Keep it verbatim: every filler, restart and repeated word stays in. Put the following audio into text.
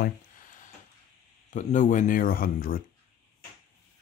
But nowhere near a hundred.